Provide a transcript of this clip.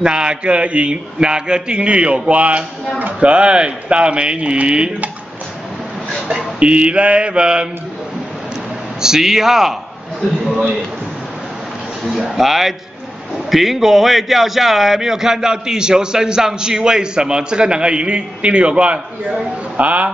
哪个定律有关？对，大美女，11，11号，来，苹果会掉下来，没有看到地球升上去，为什么？这跟哪个引力定律有关？啊？